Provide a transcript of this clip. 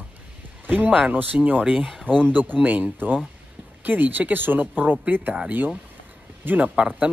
In mano, signori, ho un documento che dice che sono proprietario di un appartamento.